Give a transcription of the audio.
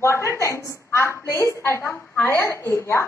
Water tanks are placed at a higher area.